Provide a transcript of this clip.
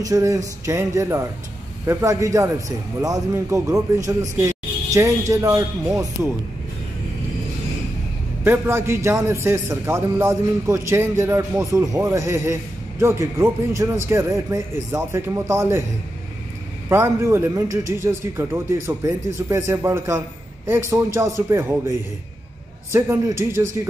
Insurance change alert. पेपरा की जानिब से मुलाजमीन को ग्रुप इंश्योरेंस के चेंज अलर्ट मौसूल। पेपरा की जानिब से सरकारी मुलाजमीन को चेंज अलर्ट मौसूल हो रहे हैं, जो कि ग्रुप इंश्योरेंस के रेट में इजाफे के मुतालिक है। प्राइमरी और एलिमेंट्री टीचर्स की कटौती 135 रुपये से बढ़कर 149 रुपये हो गई है। सेकेंडरी टीचर्स की।